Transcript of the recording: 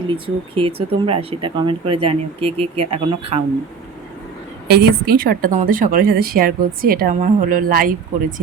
লিচু খেয়েছো তোমরা সেটা কমেন্ট করে জানিও, কে কে কে এখনও খাওনি। এই যে স্ক্রিনশটটা তোমাদের সকলের সাথে শেয়ার করছি, এটা আমার হলো লাইভ করেছি।